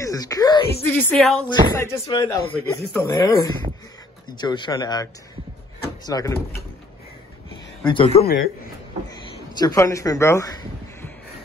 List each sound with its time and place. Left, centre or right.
0.0 s speech: centre
1.8 s speech: centre
7.8 s speech: centre
9.6 s a man's voice: centre